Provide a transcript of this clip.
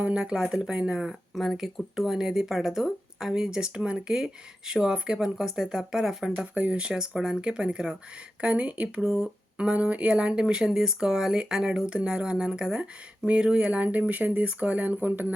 ఉన్న క్లాతుల పైన మనకి కుట్టు అనేది పడదు. అవి జస్ట్ మనకి షో ఆఫ్కే పనికొస్తాయి తప్ప రఫ్ అండ్ టఫ్గా యూజ్ చేసుకోవడానికి పనికిరావు. కానీ ఇప్పుడు మనం ఎలాంటి మిషన్ తీసుకోవాలి అని అడుగుతున్నారు అన్నాను కదా, మీరు ఎలాంటి మిషన్ తీసుకోవాలి అనుకుంటున్నారు?